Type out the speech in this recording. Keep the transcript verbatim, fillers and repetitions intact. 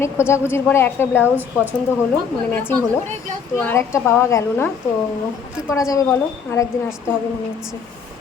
অনেক খোঁজাখুঁজির পরে একটা ব্লাউজ পছন্দ হলো, মানে ম্যাচিং হলো, তো আর একটা পাওয়া গেল না। তো কী করা যাবে বলো, আর একদিন আসতে হবে মনে হচ্ছে।